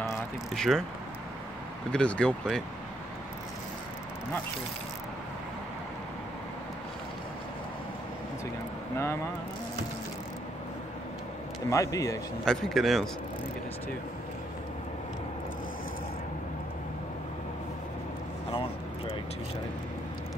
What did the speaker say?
I think. You sure? Look at his gill plate. I'm not sure. Once again, no, it might be actually. I think it is. I think it is too. I don't want to drag too tight.